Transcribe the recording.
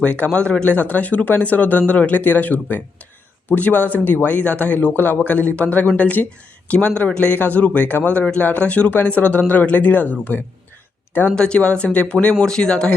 रुपये, कमाल दर भेटले 1700 रुपये आणि सर्व दर भेटले 1300 रुपये. पुढची बाजार समिती वाई जात आहे. लोकल आवक आलेली 15 क्विंटलची. किमान दर भेटले 1000 रुपये, कमाल दर भेटले 1800 रुपये आणि सर्व दर भेटले 1500 रुपये. त्यानंतरची बाजार समिती पुणे मोर्शी जात आहे.